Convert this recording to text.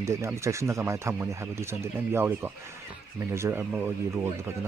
ꯃꯌꯥꯝ ꯆꯦꯛꯁꯤꯟꯅ ꯀꯃꯥꯏꯅ ꯊꯝꯒꯅꯤ ꯍꯥꯏꯕꯗꯨ ꯆꯦꯟꯗꯦꯠ ꯃꯌꯥꯝ ꯌꯥꯎꯔꯤꯀꯣ꯫ ꯃꯦꯅꯦꯖꯔ ꯑꯃꯒꯤ ꯔꯣꯜꯗ ꯐꯖꯅ꯫